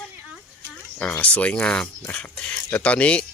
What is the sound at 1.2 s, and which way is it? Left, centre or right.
Speech, centre.